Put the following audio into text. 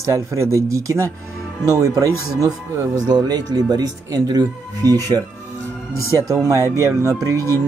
Альфреда Дикина. Новое правительство вновь возглавляет лейборист Эндрю Фишер. 10 мая объявлено о проведении